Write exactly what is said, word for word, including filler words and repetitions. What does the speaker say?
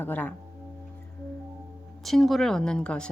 하거라. 친구를 얻는 것은.